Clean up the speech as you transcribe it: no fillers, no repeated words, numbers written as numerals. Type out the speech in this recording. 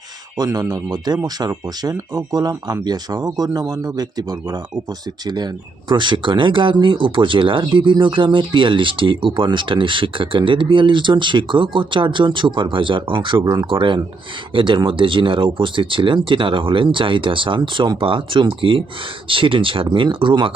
অন্যান্যর মধ্যে মোশাররফ হোসেন ও গোলাম আম্বিয়া সহ গণ্যমান্য ব্যক্তিবর্গরা উপস্থিত ছিলেন। প্রশিক্ষণে গাংনী উপজেলার বিভিন্ন গ্রামের 42টি উপানুষ্ঠানিক শিক্ষা কেন্দ্রের 42 জন শিক্ষক ও 4 জন সুপারভাইজার অংশগ্রহণ করেন। এদের মধ্যে যিনারা উপস্থিত ছিলেন তিনারা হলেন জাহিদ হাসান, চম্পা, চুমকি, শিরিন শারমিন, রুমা।